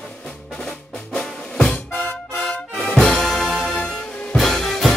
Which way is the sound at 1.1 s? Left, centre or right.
Centre.